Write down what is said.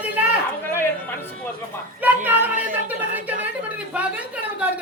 அவங்கெல்லாம் எனக்கு மனசுக்கு வரலம்மா. என் வேண்டும் என்று நீ பகல் கனவு.